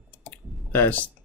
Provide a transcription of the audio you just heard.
That's